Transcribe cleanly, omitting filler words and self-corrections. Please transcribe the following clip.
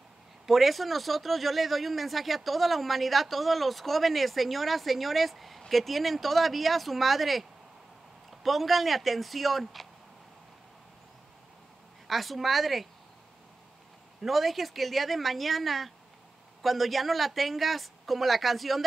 Por eso nosotros, yo le doy un mensaje a toda la humanidad, a todos los jóvenes, señoras, señores, que tienen todavía a su madre. Pónganle atención a su madre. No dejes que el día de mañana, cuando ya no la tengas, como la canción de